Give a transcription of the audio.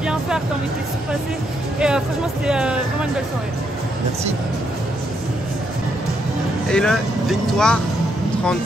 Bien faire, t'as envie de te surpasser. Et franchement, c'était vraiment une belle soirée. Merci. Et la victoire.